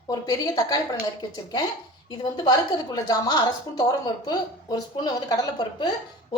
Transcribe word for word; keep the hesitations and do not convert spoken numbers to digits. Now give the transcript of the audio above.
ஒரு பெரிய தக்காளி பழம் நறுக்கி வச்சுருக்கேன். இது வந்து வறுக்கிறதுக்குள்ள ஜாமான். அரை ஸ்பூன் துவரம் பருப்பு, ஒரு ஸ்பூன் வந்து கடலைப்பருப்பு.